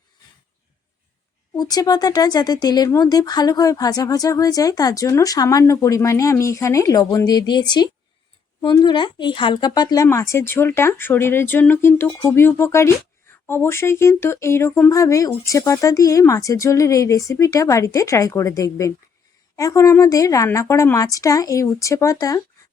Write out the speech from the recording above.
উচ্ছে পাতাটা যাতে তেলের মধ্যে ভালোভাবে ভাজা ভাজা হয়ে যায় তার জন্য সামান্য পরিমাণে আমি এখানে লবণ দিয়ে দিয়েছি। বন্ধুরা, এই হালকা পাতলা মাছের ঝোলটা শরীরের জন্য কিন্তু খুবই উপকারী। অবশ্যই কিন্তু এইরকমভাবে উচ্ছে পাতা দিয়ে মাছের ঝোলের এই রেসিপিটা বাড়িতে ট্রাই করে দেখবেন। এখন আমাদের রান্না করা মাছটা এই উচ্ছে পাতা